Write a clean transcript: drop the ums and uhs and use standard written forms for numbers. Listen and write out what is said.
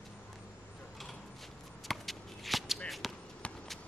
Good. Come here.